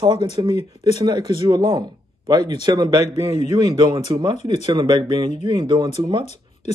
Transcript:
Talking to me, this and that, because you alone, right? You chilling back being you. You ain't doing too much. You just chilling back being you. You ain't doing too much. Just